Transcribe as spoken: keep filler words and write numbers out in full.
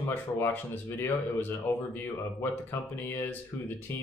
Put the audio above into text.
Much for watching this video. It was an overview of what the company is, who the team